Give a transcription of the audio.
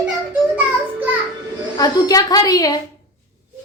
आ, तू क्या खा रही है?